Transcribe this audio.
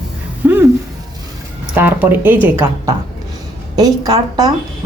তারপরে এই যে কার্ডটা, এই কার্ডটা।